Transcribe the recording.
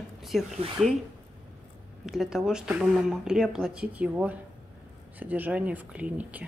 Всех людей для того, чтобы мы могли оплатить его содержание в клинике.